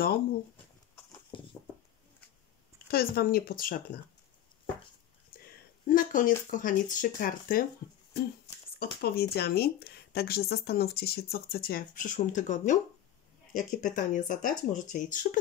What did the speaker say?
Domu. To jest Wam niepotrzebne. Na koniec, kochani, trzy karty z odpowiedziami. Także zastanówcie się, co chcecie w przyszłym tygodniu. Jakie pytanie zadać. Możecie i trzy